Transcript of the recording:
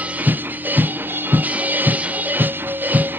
(no speech)